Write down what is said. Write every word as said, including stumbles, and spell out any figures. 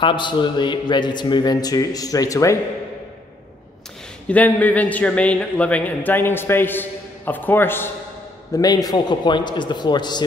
Absolutely ready to move into straight away. You then move into your main living and dining space. Of course, the main focal point is the floor to ceiling.